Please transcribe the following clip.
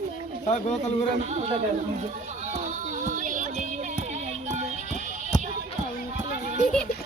হ্যাঁ, গোলা তালু করেন।